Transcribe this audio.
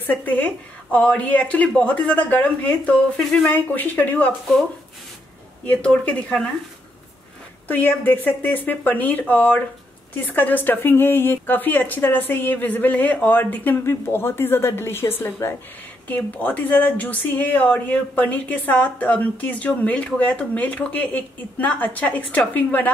सकते हैं। और ये एक्चुअली बहुत ही ज़्यादा गर्म है, तो फिर भी मैं कोशिश कर रही हूँ आपको ये तोड़ के दिखाना। तो ये आप देख सकते हैं, इसमें पनीर और चीज़ का जो स्टफिंग है ये काफ़ी अच्छी तरह से ये विजिबल है और दिखने में भी बहुत ही ज़्यादा डिलीशियस लग रहा है कि बहुत ही ज़्यादा जूसी है। और ये पनीर के साथ चीज़ जो मेल्ट हो गया तो मेल्ट होके एक इतना अच्छा एक स्टफिंग बना।